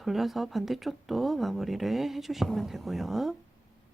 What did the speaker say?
돌려서 반대쪽도 마무리를 해주시면 되고요.